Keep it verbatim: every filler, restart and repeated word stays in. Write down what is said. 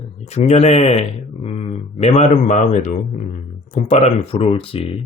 중년의 음, 메마른 마음에도 음, 봄바람이 불어올지.